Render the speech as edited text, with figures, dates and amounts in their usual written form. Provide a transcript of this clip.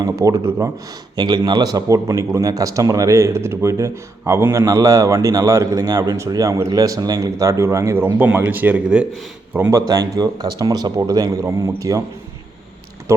நாங்கள் போட்டுட்ருக்குறோம். எங்களுக்கு நல்லா சப்போர்ட் பண்ணி கொடுங்க. கஸ்டமர் நிறைய எடுத்துகிட்டு போயிட்டு அவங்க நல்லா வண்டி நல்லா இருக்குதுங்க அப்படின்னு சொல்லி அவங்க ரிலேஷன்லாம் எங்களுக்கு தாட்டி விட்றாங்க. இது ரொம்ப மகிழ்ச்சியாக இருக்குது. ரொம்ப thank you. Customer support தான் எங்களுக்கு ரொம்ப முக்கியம்.